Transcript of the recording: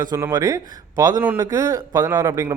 சொன்ன மாதிரி 11க்கு 16 அப்படிங்கிற.